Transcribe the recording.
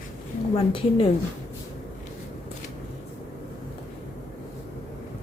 วันที่ 1